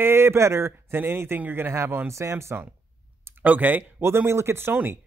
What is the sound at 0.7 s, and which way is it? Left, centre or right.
Speech, right.